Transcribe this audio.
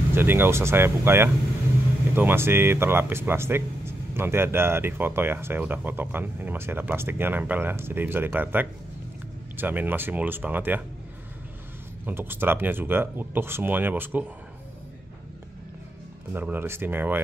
Jadi nggak usah saya buka ya. Itu masih terlapis plastik. Nanti ada di foto ya, saya udah fotokan. Ini masih ada plastiknya nempel ya, jadi bisa dikletek. Jamin masih mulus banget ya. Untuk strapnya juga utuh semuanya bosku. Benar-benar istimewa.